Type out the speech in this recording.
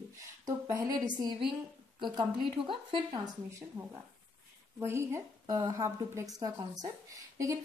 तो पहले receiving complete होगा फिर ट्रांसमिशन होगा। वही है हाफ डुप्लेक्स का कॉन्सेप्ट। लेकिन।